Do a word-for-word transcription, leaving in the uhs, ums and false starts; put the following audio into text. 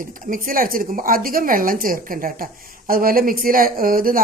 മിക്സിയിൽ അരച്ചെടുക്കുമ്പോൾ അധികം വെള്ളം ചേർക്കണ്ട കേട്ടോ. അതുപോലെ മിക്സിയിൽ ഇത്.